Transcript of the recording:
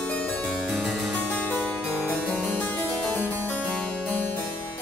(no speech)